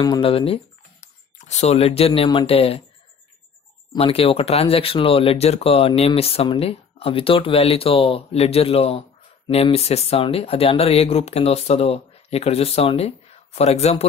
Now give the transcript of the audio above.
ఉండదండి. So ledger name అంటే మనకి ఒక ట్రాన్సాక్షన్లో లెడ్జర్ నేమ్ ఇస్తామండి. వితౌట్ వాల్యూతో లెడ్జర్లో నేమ్ ఇస్తామండి. అది under A group కింద వస్తుందో ఇక్కడ చూస్తామండి. For example.